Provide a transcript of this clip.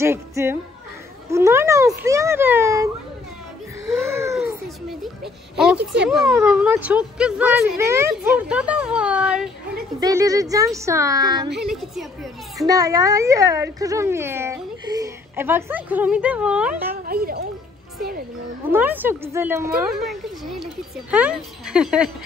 Çektim. Bunlar ne Aslı Yaren? Biz niye Hello Kitty seçmedik mi? Hello Kitty yapalım. Aslı Yaren bunlar çok güzel ve burada da var. Delireceğim şu an. Tamam, Hello Kitty yapıyoruz. Ne? Hayır, Kuromi. E baksana Kuromi de var. Ben hayır, o sevmedim onu. Bunlar çok güzel ama. Tamam arkadaşlar, Hello Kitty yapalım.